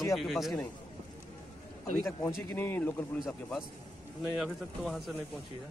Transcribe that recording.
आपके पास कि नहीं अभी तक पहुंची कि नहीं लोकल पुलिस आपके पास? नहीं, अभी तक तो वहाँ से नहीं पहुंची है।